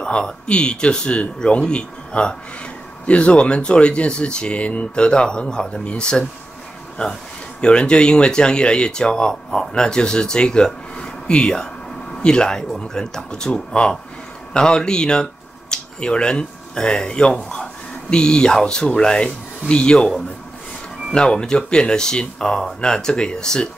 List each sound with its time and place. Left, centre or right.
0.0 s a man's voice: centre
7.6 s speech: centre